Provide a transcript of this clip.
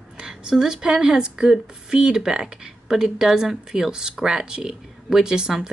So this pen has good feedback, but it doesn't feel scratchy, which is something.